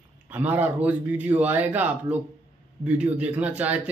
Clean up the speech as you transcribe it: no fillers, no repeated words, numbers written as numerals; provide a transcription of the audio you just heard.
हमारा रोज वीडियो आएगा, आप लोग वीडियो देखना चाहते।